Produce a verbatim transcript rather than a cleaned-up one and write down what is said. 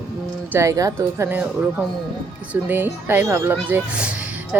জায়গা, তো ওখানে ওরকম কিছু নেই, তাই ভাবলাম যে।